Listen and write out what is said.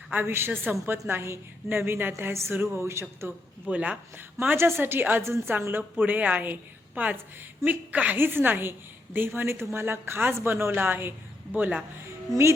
आयुष्य संपत नाही, नवीन अध्याय सुरू होऊ शकतो. बोला, माझ्यासाठी अजून चांगलं पुढे आहे. 5, मी काहीच नाही, देवाने तुम्हाला खास बनवलं आहे. बोला, मी.